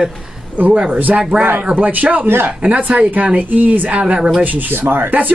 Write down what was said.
whoever, Zach Brown or Blake Shelton, and that's how you kind of ease out of that relationship. Smart. That's the